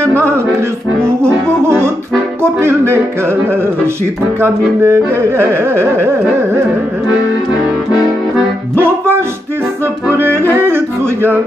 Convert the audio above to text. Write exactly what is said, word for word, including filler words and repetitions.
N-a crescut copil necăjit ca mine. Nu va ști să prețuiască.